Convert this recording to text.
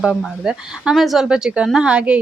ಮಾಡಿದೆ. ಆಮೇಲೆ ಸ್ವಲ್ಪ ಚಿಕನ್ನ ಹಾಗೆ.